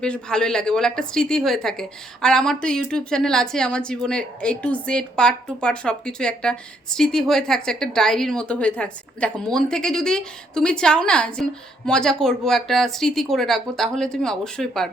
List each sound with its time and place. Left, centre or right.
0.0 s a woman's voice: centre